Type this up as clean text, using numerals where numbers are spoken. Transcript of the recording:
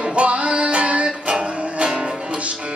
White, white whiskey.